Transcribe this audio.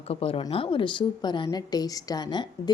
பார்க்க போகிறோன்னா ஒரு சூப்பரான டேஸ்டான.